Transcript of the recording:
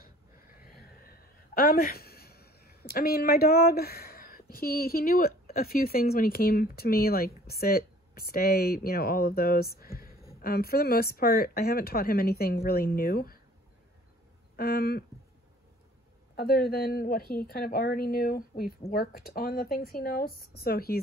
I mean, my dog, he knew a few things when he came to me, like sit, stay, you know, all of those. For the most part, I haven't taught him anything really new. Other than what he kind of already knew. We've worked on the things he knows, so he's